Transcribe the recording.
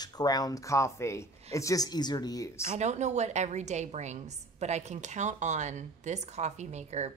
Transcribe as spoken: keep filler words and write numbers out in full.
ground coffee. It's just easier to use. I don't know what every day brings, but I can count on this coffee maker.